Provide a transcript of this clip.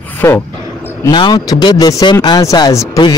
4. Now to get the same answer as previous.